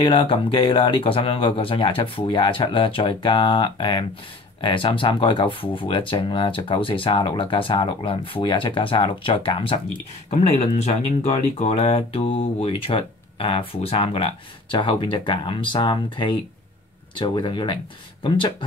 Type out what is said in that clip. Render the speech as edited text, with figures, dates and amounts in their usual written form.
啦，撳機啦，呢個三三個九三27負27啦，再加33該9負負一正啦，就9四36啦，加36啦，負27加36，再減12，咁理論上應該呢個咧都會出-3噶啦，就後邊就減3K 就會等於0，咁即係。